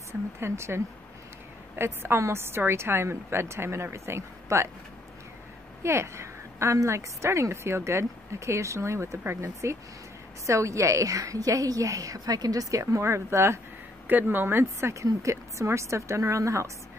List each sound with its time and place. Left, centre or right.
0.4 s a woman's voice: right
5.8 s a woman's voice: right
12.9 s a woman's voice: right
14.0 s a woman's voice: right